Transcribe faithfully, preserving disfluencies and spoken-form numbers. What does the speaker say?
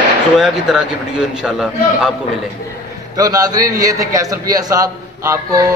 जोया की तरह की वीडियो इंशाल्लाह आपको मिलेंगी। तो नाज़रीन, ये थे कैसर पिया साहब। आपको।